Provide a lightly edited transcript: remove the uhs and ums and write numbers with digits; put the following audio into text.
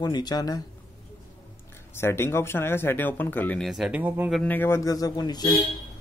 नीचे आना है, सेटिंग का ऑप्शन आएगा, सेटिंग ओपन कर लेनी है। सेटिंग ओपन करने के बाद गाइस आपको नीचे।